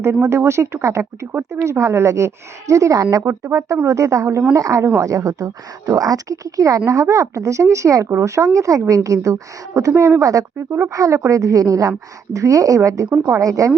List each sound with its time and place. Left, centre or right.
0.0 s speech: right
13.4 s speech: right